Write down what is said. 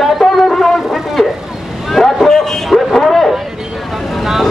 पंचायतों में भी वो स्थिति है। साथियों, ये पूरे।